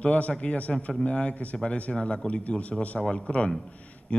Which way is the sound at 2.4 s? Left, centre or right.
Left.